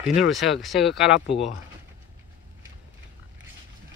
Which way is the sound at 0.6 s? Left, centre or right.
Centre.